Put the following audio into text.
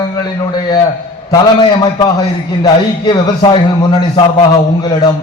தலைமை அமைப்பாக இருக்கின்ற ஐக்கிய விவசாயிகள் முன்னணி சார்பாக உங்களிடம்.